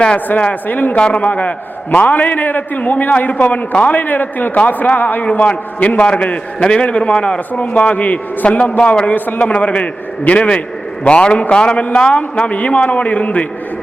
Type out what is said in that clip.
சில செயலின் காரணமாக மாலை நேரத்தில் மூமினாக இருப்பவன் காலை நேரத்தில் காஃபிராக ஆகிவிடுவான் என்பார்கள் நபிகள் பெருமானார் ரசூலுல்லாஹி ஸல்லல்லாஹு அலைஹி வஸல்லம் அவர்கள். எனவே வாழும் காலமெல்லாம் நாம் ஈமானோடு இருந்து